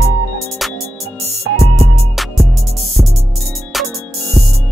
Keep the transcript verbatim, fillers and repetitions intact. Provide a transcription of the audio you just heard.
(no speech)